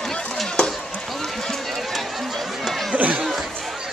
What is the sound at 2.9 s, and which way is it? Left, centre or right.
Chatter, right.